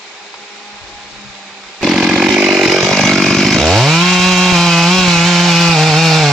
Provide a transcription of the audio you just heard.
(no speech)